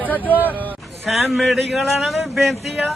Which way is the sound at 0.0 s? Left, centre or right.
Left.